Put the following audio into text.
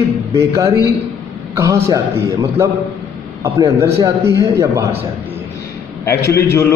बेकारी कहाँ से आती है, मतलब अपने अंदर से आती है या बाहर से आती है? एक्चुअली जो